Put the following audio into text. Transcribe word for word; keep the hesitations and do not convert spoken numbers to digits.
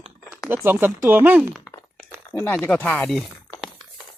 สักสองสามตัวมั้ง น่าจะก็ท่าดี